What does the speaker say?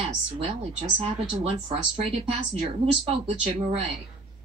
Well, it just happened to one frustrated passenger who spoke with Jim Moret.